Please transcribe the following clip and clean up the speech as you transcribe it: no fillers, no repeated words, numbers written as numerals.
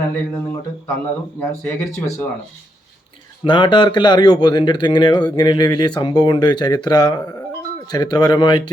എന്റെ കയ്യിൽ നിന്ന് ഇങ്ങോട്ട് തന്നതും ഞാൻ ശേഖരിച്ചു വെച്ചതാണ്. നാട്ടുകാർക്കെല്ലാം അറിയുമോ ഇപ്പോൾ ഇതിന്റെ അടുത്ത് ഇങ്ങനെ ഇങ്ങനെ വലിയ സംഭവമുണ്ട്, ചരിത്രപരമായിട്ട്?